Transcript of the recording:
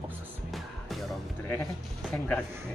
없었습니다. 여러분들의 생각에.